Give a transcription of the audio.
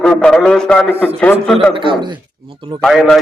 పరలోకానికి చేర్చుటకు ఆయన.